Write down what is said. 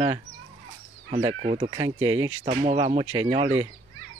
Ho ntawm kuv tus kheej ces yeej tsis tau muaj vaj muaj tsev nyob li.